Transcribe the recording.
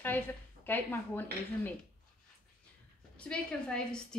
Schrijven. Kijk maar gewoon even mee. 2 keer 5 is 10.